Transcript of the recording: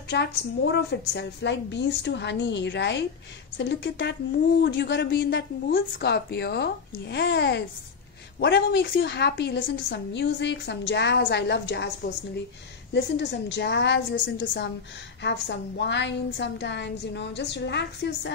Attracts more of itself, like bees to honey, right? So look at that mood. You got to be in that mood, Scorpio. Yes. Whatever makes you happy, listen to some music, some jazz. I love jazz personally. Listen to some jazz, have some wine sometimes, just relax yourself.